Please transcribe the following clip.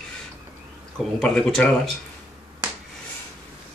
Como un par de cucharadas.